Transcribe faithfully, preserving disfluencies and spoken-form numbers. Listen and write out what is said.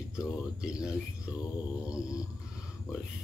Tinastong.